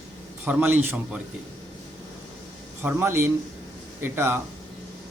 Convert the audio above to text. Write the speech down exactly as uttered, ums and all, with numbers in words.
Formalin সম্পর্কে। Formalin এটা।